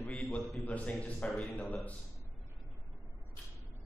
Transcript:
Read what the people are saying just by reading their lips.